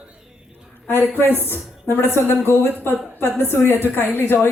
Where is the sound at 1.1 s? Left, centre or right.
Left.